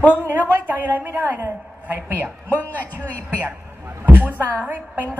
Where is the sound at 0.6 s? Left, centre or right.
Right.